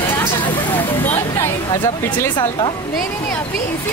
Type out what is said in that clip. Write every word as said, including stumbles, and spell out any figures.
बहुत टाइम। अच्छा, पिछले साल था? नहीं नहीं नहीं, अभी इसी।